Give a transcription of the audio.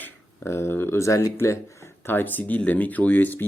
Özellikle Type-C değil de micro USB.